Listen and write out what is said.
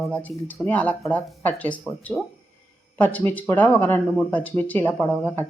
చీల్చుకుని అలా కూడా కట్ చేసుకోవచ్చు. పచ్చిమిర్చి కూడా ఒక 2-3 పచ్చిమిర్చి ఇలా పొడవుగా కట్.